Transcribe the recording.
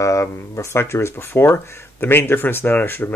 reflector is before. The main difference now, I should have